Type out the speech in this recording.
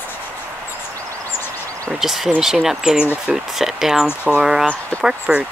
We're just finishing up getting the food set down for the park birds.